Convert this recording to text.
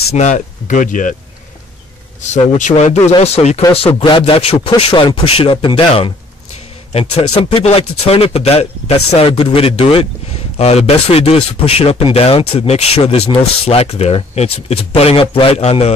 It's not good yet. So what you want to do is also, you can also grab the actual pushrod and push it up and down. And some people like to turn it, but that's not a good way to do it. The best way to do it is to push it up and down to make sure there's no slack there. It's butting up right on the